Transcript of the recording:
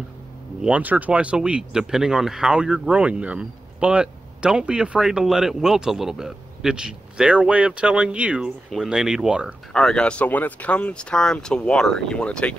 Once or twice a week, depending on how you're growing them, but don't be afraid to let it wilt a little bit. It's their way of telling you when they need water. All right guys, so when it comes time to water, you want to take